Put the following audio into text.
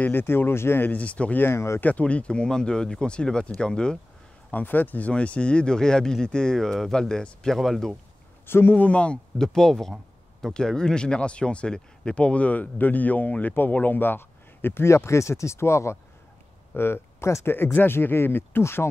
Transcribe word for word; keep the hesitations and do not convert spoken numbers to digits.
Les théologiens et les historiens catholiques au moment de, du Concile Vatican deux, en fait, ils ont essayé de réhabiliter Valdès, Pierre Valdo. Ce mouvement de pauvres, donc il y a une génération, c'est les, les pauvres de, de Lyon, les pauvres lombards, et puis après cette histoire euh, presque exagérée mais touchante,